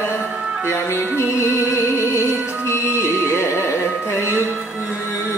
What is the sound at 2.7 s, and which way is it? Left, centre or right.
Music, left.